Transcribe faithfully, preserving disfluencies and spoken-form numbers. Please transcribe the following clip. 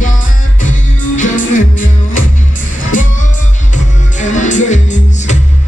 Down and down, power and grace.